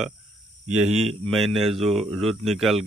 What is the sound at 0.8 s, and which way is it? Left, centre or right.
Speech, centre.